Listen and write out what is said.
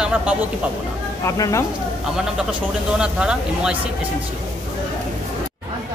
আমরা পাবো কি পাবো না। আপনার নাম? আমার নাম ডক্টর সৌরেন্দ্রনাথ ধারা, MOIC SNCU.